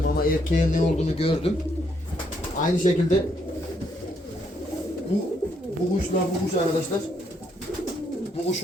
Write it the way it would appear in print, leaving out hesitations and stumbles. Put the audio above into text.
Ama erkeğin ne olduğunu gördüm. Aynı şekilde bu kuşla bu kuş arkadaşlar. Bu kuş.